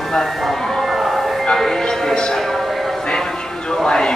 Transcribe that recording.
番ホーム、各駅停車西武球場前。